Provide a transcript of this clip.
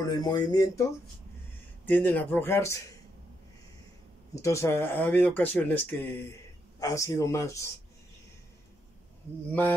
Con el movimiento tienden a aflojarse. Entonces ha habido ocasiones que ha sido más.